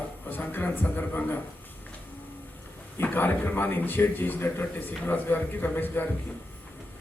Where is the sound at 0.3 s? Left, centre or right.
Left.